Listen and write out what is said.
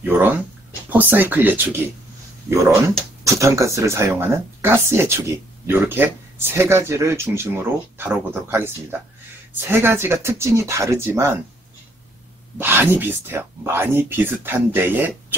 요런 포사이클 예초기, 요런 부탄가스를 사용하는 가스 예초기, 요렇게 세 가지를 중심으로 다뤄보도록 하겠습니다. 세 가지가 특징이 다르지만 많이 비슷해요. 많이 비슷한 데에